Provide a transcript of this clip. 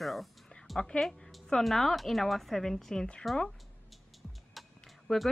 Row. Okay, so now in our 17th row, we're going